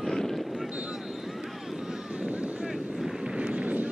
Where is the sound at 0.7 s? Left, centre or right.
Right.